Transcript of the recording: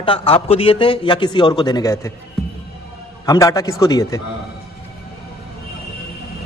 आपको दिए थे या किसी और को देने गए थे? हम डाटा किसको दिए थे?